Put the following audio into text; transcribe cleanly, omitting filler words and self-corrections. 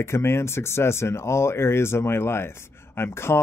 I command success in all areas of my life. I'm